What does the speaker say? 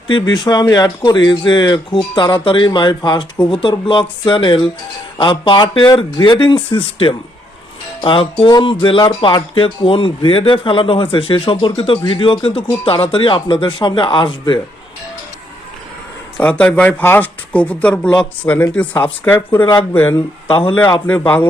একটি বিষয় আমি অ্যাড করি যে খুব তাড়াতাড়ি my first কবুতর ব্লগ চ্যানেল পাটের গ্রেডিং সিস্টেম, কোন জেলার পাটকে কোন গ্রেডে ফেলানো হয়েছে সে সম্পর্কিত ভিডিও কিন্তু খুব তাড়াতাড়ি আপনাদের সামনে আসবে। তাই my first কবুতর ব্লগ চ্যানেলটি সাবস্ক্রাইব করে রাখবেন, তাহলে আপনি বাংলা।